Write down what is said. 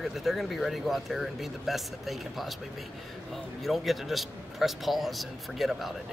That they're going to be ready to go out there and be the best that they can possibly be. You don't get to just press pause and forget about it.